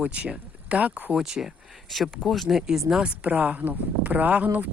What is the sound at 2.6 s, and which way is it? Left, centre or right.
Speech, centre.